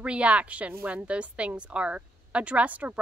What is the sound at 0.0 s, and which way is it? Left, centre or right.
A woman's voice, right.